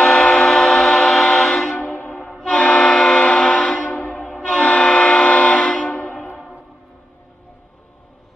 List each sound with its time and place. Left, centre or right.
0.0 s train: centre
1.5 s vehicle horn: centre
1.8 s a sound: left
2.4 s train: centre
3.7 s train: left
5.9 s train: left